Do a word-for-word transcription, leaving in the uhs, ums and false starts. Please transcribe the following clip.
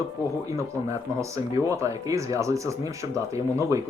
Липкого інопланетного симбіота, який зв'язується з ним, щоб дати йому новий.